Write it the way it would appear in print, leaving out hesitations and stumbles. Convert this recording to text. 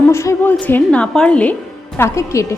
মশাই বলছেন না পারলে তাকে কেটে।